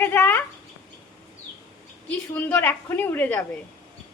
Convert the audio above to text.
যা, কি সুন্দর, এক্ষুনি উড়ে যাবে।